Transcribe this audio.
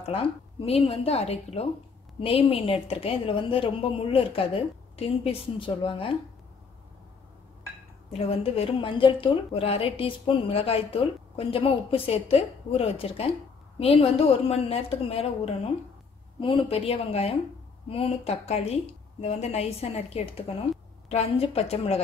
பார்க்கலாம். மீன் வந்து 1/2 கிலோ நெய் மீன் எடுத்திருக்கேன். இதில் வந்து ரொம்ப முள் இருக்காது, கிங் பீஸ்ன்னு சொல்லுவாங்க. இதில் வந்து வெறும் மஞ்சள் தூள், ஒரு 1/2 டீஸ்பூன் மிளகாய் தூள், கொஞ்சமாக உப்பு சேர்த்து ஊற வச்சுருக்கேன். மீன் வந்து 1 மணி நேரத்துக்கு மேலே ஊறணும். 3 பெரிய வெங்காயம், 3 தக்காளி, இதை வந்து நைஸாக நறுக்கி எடுத்துக்கணும். ஒரு 5 பச்சை மிளகாய்.